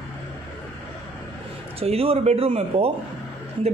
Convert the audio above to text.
So இது ஒரு bedroom. இப்போது இந்த